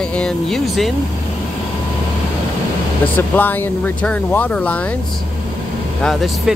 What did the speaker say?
Am using the supply and return water lines. This fit.